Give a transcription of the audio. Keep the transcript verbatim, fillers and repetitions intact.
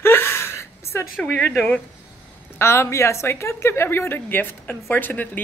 Such a weirdo. Um, yeah, so I can't give everyone a gift, unfortunately.